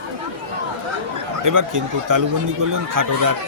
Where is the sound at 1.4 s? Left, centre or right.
Right.